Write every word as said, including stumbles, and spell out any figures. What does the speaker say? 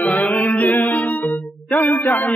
ဆောင်ခြင်း တောင်းတ